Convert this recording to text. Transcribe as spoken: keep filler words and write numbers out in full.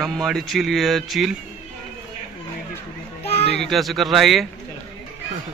हमारी चील, ये चील देखिए कैसे कर रहा है ये।